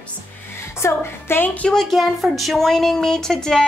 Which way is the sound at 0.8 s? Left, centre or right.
Left.